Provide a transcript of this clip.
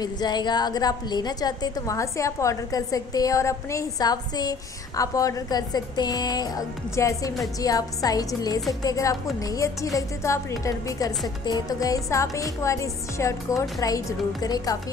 मिल जाएगा। अगर आप लेना चाहते हैं तो वहाँ से आप ऑर्डर कर सकते हैं और अपने हिसाब से आप ऑर्डर कर सकते हैं, जैसे मर्जी आप साइज ले सकते हैं। अगर आपको नहीं अच्छी लगती तो आप रिटर्न भी कर सकते हैं। तो गाइस आप एक बार इस शर्ट को ट्राई ज़रूर करें, काफ़ी।